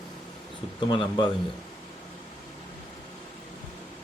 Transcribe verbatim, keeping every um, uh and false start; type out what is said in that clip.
சுத்தமாக நம்பாதீங்க.